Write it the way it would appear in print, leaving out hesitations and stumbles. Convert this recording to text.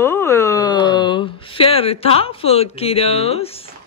Oh, very thoughtful, kiddos.